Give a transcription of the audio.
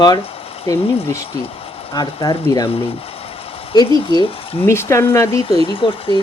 ঝড় তেমনি বৃষ্টি, আর তার বিরাম নেই। এদিকে মিষ্টান্নাদি তৈরি করতে।